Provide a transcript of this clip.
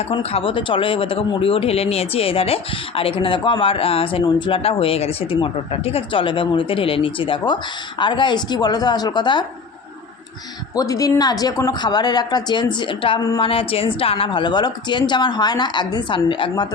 এখন খাবো। তো চলো এবার দেখো মুড়িও ঢেলে নিয়েছি এধারে। আর এখানে দেখো আমার সেই নুন ছোলাটা হয়ে গেছে, সেতি মটরটা, ঠিক আছে। চলো এবার মুড়িতে ঢেলে নিচ্ছি দেখো। আর গাইস কী বলো তো আসল কথা, প্রতিদিন না যে কোনো খাবারের একটা চেঞ্জটা মানে চেঞ্জটা আনা ভালো, বলো? চেঞ্জ আমার হয় না, একদিন সানডে একমাত্র।